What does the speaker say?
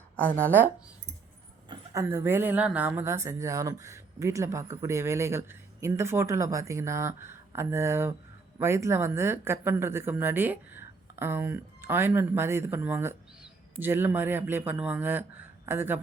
அதனால் அந்த வேலையெல்லாம் நாம் தான் செஞ்சாகணும். வீட்டில் பார்க்கக்கூடிய வேலைகள். இந்த ஃபோட்டோவில் பார்த்தீங்கன்னா அந்த வயிற்றுல வந்து கட் பண்ணுறதுக்கு முன்னாடி ஆயின்மெண்ட் மாதிரி இது பண்ணுவாங்க, ஜெல்லு மாதிரி அப்ளை பண்ணுவாங்க. அதுக்கப்புறம்.